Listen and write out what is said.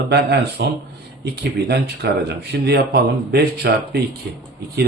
Ben en son 2 pi'den çıkaracağım. Şimdi yapalım. 5 çarpı 2. 2.